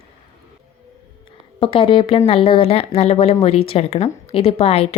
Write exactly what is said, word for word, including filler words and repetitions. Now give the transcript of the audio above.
അപ്പോൾ കറിവേപ്പില നല്ലപോലെ നല്ലപോലെ മൊരിയിച്ചെടുക്കണം. ഇതിപ്പോൾ ആയിട്ട്.